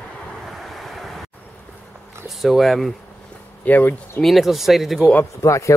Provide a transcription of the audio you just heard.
So, yeah, me and Nicholas decided to go up Black Hill.